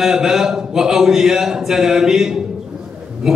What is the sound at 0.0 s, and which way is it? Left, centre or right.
A man's voice, centre.